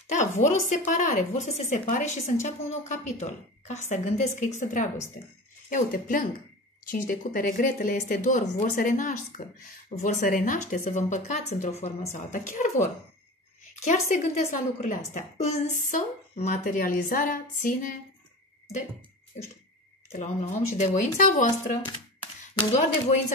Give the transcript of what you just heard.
Da, vor o separare, vor să se separe și să înceapă un nou capitol. Ca să gândesc că există dragoste. Ia uite, plâng. 5 de cupe, regretele, este dor, vor să renască. Vor să renaște, să vă împăcați într-o formă sau alta. Chiar vor. Chiar se gândesc la lucrurile astea. Însă, materializarea ține de, eu știu, de la om la om și de voința voastră. Nu doar de voința